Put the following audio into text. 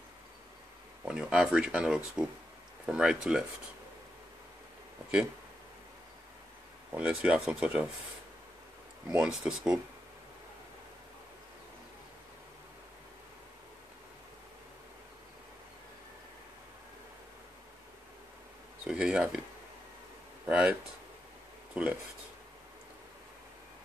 On your average analog scope from right to left. Okay, unless you have some sort of monster scope. So here you have it, right to left.